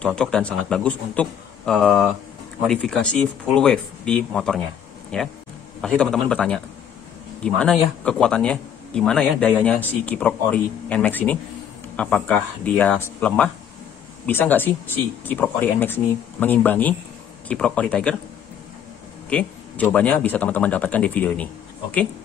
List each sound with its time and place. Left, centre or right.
0.0 s speech: centre
19.2 s speech: centre